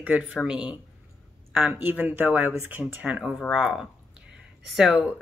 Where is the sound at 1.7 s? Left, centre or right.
Right.